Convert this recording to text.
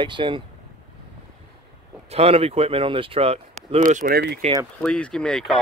Ton of equipment on this truck. Lewis, whenever you can, please give me a call.